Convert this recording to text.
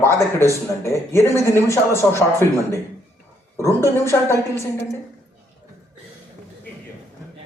బాధ ఎక్కడేస్తుందంటే 8 నిమిషాల short film అండి, 2 నిమిషాల టైటిల్స్ ఏంటండి?